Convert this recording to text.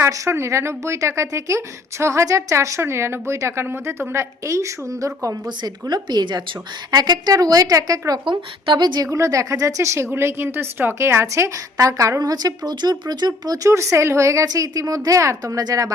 499 টাকা থেকে 6499 টাকার মধ্যে তোমরা এই সুন্দর কম্বো সেটগুলো পেয়ে যাচ্ছ। এক একটার ওয়েট এক এক রকম, তবে যেগুলো দেখা যাচ্ছে সেগুলোই কিন্তু স্টকে আছে। তার কারণ হচ্ছে প্রচুর প্রচুর প্রচুর সেল হয়ে গেছে ইতিমধ্যে। আর তোমরা যারা